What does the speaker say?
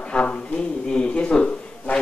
ธรรมที่ดีที่สุดใน